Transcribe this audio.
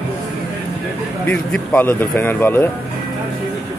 Bir dip balığıdır fener balığı.